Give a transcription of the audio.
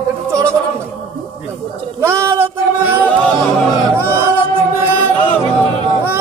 একটু চড়া করেন না। নারা তাকবীর, নারা তাকবীর।